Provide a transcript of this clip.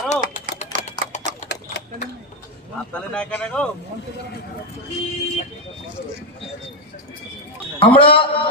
আমরা।